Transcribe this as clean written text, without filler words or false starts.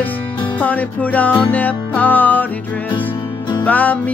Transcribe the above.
Honey, put on that party dress. Buy me.